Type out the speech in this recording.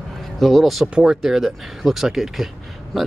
There's a little support there that looks like it could, I'm not